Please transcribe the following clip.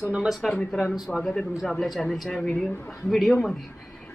सो नमस्कार मित्रांनो, स्वागत आहे तुमचं आपल्या चॅनलच्या व्हिडिओमध्ये.